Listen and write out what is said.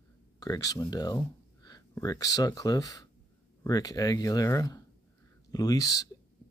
Greg Swindell, Rick Sutcliffe, Rick Aguilera, Luis